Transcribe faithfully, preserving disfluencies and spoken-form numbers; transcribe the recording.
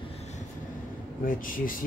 Which you see.